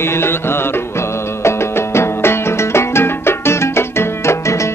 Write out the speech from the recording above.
الأرواح.